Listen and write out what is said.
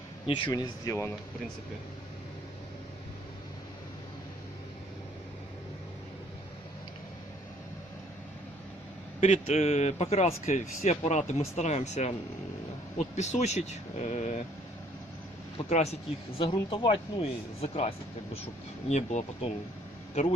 Ничего не сделано, в принципе. Перед покраской все аппараты мы стараемся отпесочить, покрасить их, загрунтовать, ну и закрасить, как бы, чтобы не было потом коррозии.